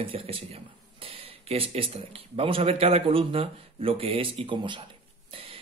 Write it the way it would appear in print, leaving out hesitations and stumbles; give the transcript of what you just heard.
Que se llama, que es esta de aquí. Vamos a ver cada columna lo que es y cómo sale.